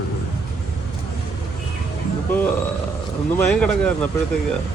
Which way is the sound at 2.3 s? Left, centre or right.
Centre.